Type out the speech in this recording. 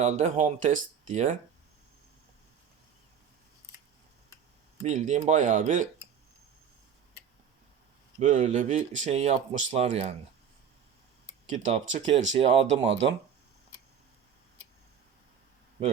Herhalde home test diye. Bildiğim bayağı bir böyle bir şey yapmışlar yani. Kitapçık her şeye adım adım.